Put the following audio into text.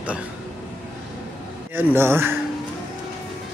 Ito. Ayan na.